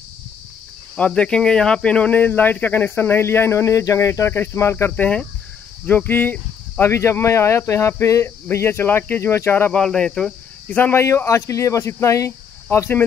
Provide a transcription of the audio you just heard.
आप देखेंगे यहाँ पे इन्होंने लाइट का कनेक्शन नहीं लिया, इन्होंने जनरेटर का इस्तेमाल करते हैं, जो कि अभी जब मैं आया तो यहाँ पे भैया चला के जो है चारा बाल रहे थे। किसान भाइयों आज के लिए बस इतना ही, आपसे मिल।